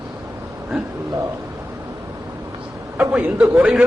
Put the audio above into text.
அப்ப இந்த குறைகள்.